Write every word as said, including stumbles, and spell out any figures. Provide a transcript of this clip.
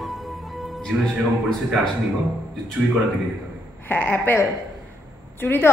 জীবনে সেরকম পরিস্থিতি আসেনি গো যে চুরি করার দিকে যেতে হবে। হ্যাঁ, অ্যাপেল চুরি তো।